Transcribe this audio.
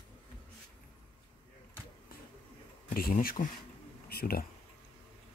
Резиночку сюда.